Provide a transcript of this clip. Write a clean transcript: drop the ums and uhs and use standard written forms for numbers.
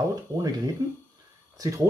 Haut ohne Gräten. Zitronen.